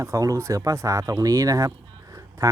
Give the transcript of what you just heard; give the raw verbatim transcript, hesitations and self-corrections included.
ของลุงเสือภาษาตรงนี้นะครับ